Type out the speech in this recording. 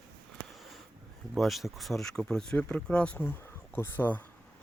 Бачите, косарочка працює прекрасно. Коса.